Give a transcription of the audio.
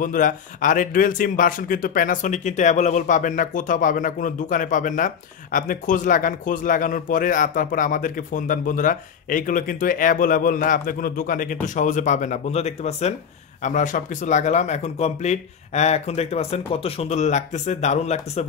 বন্ধুরা। আর এই ডুয়েল সিম ভার্সন কিন্তু প্যানাসোনিক কিন্তু অ্যাভেলেবল পাবেন না, কোথাও পাবেন না, কোনো দোকানে পাবেন না। আপনি খোঁজ লাগান, খোঁজ লাগানোর পরে আর তারপর আমাদেরকে ফোন দেন বন্ধুরা। এইগুলো কিন্তু অ্যাভেলেবল না, আপনি কোনো দোকানে কিন্তু সহজে পাবেন না বন্ধুরা। দেখতে পাচ্ছেন আমরা সব কিছু লাগালাম, এখন কমপ্লিট। এখন দেখতে পাচ্ছেন কত সুন্দর লাগতেছে, দারুণ লাগতেছে।